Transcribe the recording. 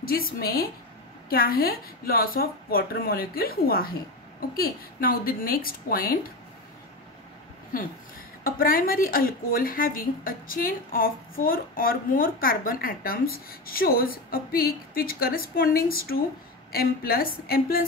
जिसमें क्या है, loss of water molecule हुआ है। Okay, now the next point, A primary alcohol having a chain of 4 or more carbon atoms shows a peak which corresponds to M plus. M plus.